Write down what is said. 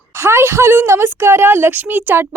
Hi, hello, ನಮಸ್ಕಾರ. Lakshmi chat.